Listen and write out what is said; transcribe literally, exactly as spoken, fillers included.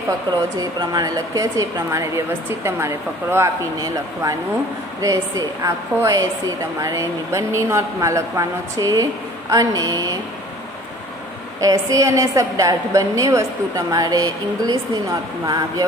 ફકરો જે પ્રમાણે લખ્યો છે એ પ્રમાણે વ્યવસ્થિત તમારે ફકરો આપીને લખવાનું રહેશે. આખો એસે તમારે નિબંધની નોટમાં લખવાનો છે અને એસે અને શબ્દાર્થ બંને વસ્તુ તમારે ઇંગ્લિશની નોટમાં.